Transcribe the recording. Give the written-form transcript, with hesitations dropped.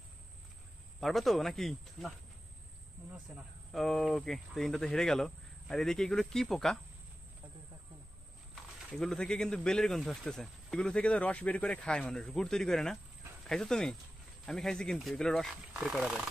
পারবা তো নাকি? না, মনে হচ্ছে না। ওকে, তো ইন্টা তো হেরে গেল। আর এদিকে এগুলো কি পোকা? এগুলো থেকে কিন্তু বেলের গন্ধ আসতেছে। এগুলো থেকে তো রস বের করে খায় মানুষ, গুড় তৈরি করে না? খাইছো তুমি? আমি খাইছি কিন্তু, এগুলো রস বের করা যায়।